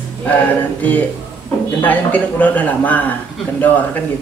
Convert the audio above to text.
Nanti gendangnya mungkin udah lama kendor kan gitu.